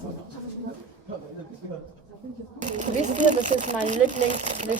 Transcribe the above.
Wisst ihr, das ist mein Lieblingsfisch.